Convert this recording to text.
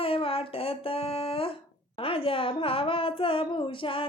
वाटत. माझ्या भावाचं भूषण.